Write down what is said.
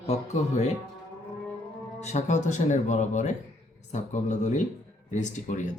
পক্ষ হয়ে সাখাওয়াত হোসেনের বরাবরে সাবকবলা দলিল রেজিস্ট্রি করিয়ে।